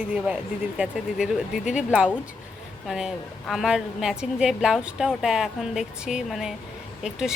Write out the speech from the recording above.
দিদির কাছে, দিদিরই ব্লাউজ, মানে আমার ম্যাচিং যে ব্লাউজটা ওটা এখন দেখছি মানে একটু।